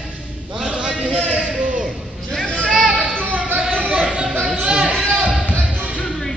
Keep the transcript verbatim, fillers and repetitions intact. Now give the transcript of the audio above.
Nine, I can hit the score. Back door, back door, back door, get up, back door.